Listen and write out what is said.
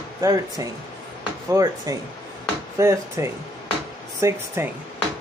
13, 14, 15, 16.